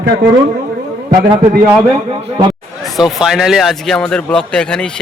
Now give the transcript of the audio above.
করুন, তাদের হাতে দেওয়া হবে। সো ফাইনালি আজকে আমাদের ব্লগটা এখানেই।